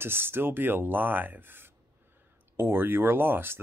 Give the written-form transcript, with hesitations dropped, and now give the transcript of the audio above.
To still be alive, or you are lost.